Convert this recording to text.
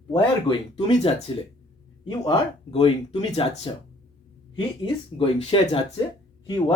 Were going, তুমি যাচ্ছিলে। You are going, তুমি যাচ্ছ। He is going, সে যাচ্ছে। হি।